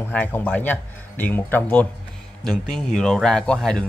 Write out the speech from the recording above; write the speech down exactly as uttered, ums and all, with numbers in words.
hai không bảy nha, điện một trăm vôn. Đường tín hiệu đầu ra có hai đường.